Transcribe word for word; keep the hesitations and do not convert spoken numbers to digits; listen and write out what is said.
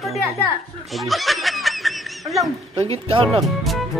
Di ada. Lang. Tagit ka lang.